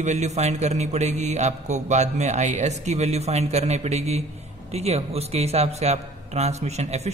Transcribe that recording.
Value find करनी पड़ेगी, आपको बाद में IS की वैल्यू फाइंड करनी पड़ेगी, ठीक है। उसके हिसाब से आप ट्रांसमिशन।